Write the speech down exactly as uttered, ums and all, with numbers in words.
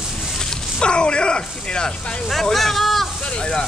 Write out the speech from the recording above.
百五了啦，紧来啦，来百五，来啦。